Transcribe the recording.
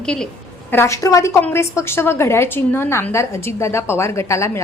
केले. राष्ट्रवादी काँग्रेस पक्ष व घड्याळ चिन्ह नामदार अजितदादा पवार गटाला मिळाले.